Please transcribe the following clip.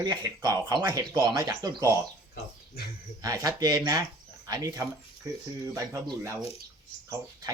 เรียกเห็ดก่อเขาว่าเห็ดก่อมาจากต้นก่อ ครับ ชัดเจนนะ อันนี้ทำคือบรรพบุรุษเรา เขาใช้